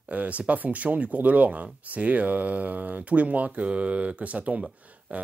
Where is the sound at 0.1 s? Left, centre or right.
Right.